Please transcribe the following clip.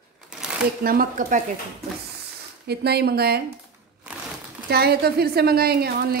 एक नमक का पैकेट है, बस इतना ही मंगाया है। चाहे तो फिर से मंगाएंगे ऑनलाइन।